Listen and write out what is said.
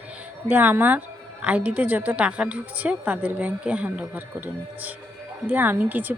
দিয়ে আমার আইডিতে যত টাকা ঢুকছে তাদের ব্যাংকে হ্যান্ড ওভার করে নিচ্ছি। দিয়ে আমি কিছু।